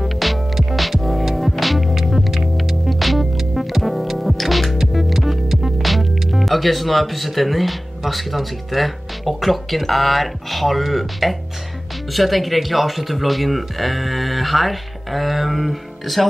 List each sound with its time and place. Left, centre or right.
0.0 s music: centre
12.1 s speech: centre